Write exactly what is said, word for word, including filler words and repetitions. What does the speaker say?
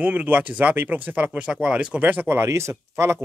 Número do WhatsApp aí pra você falar, conversar com a Larissa. Conversa com a Larissa, fala com